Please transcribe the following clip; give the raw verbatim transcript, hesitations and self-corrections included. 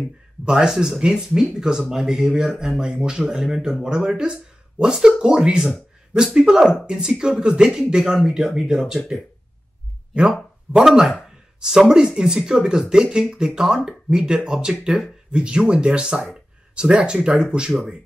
Biases against me because of my behavior and my emotional element and whatever it is. What's the core reason? Because people are insecure because they think they can't meet, meet their objective. You know, bottom line, somebody is insecure because they think they can't meet their objective with you in their side. So they actually try to push you away.